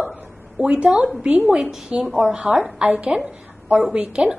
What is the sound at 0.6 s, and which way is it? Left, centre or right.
A woman's voice, centre.